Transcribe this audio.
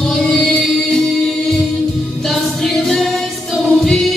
Та стрілець тому.